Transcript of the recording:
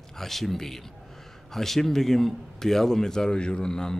ہاشم بیگیم۔ ہاشم بیگیم پیالو میتارو ژورو نام۔